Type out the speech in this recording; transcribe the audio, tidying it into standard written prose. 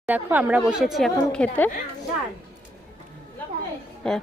দেখো আমরা বসেছি এখন খেতে।